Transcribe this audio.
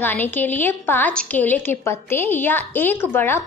लगाने के लिए 5 केले के पत्ते या एक बड़ा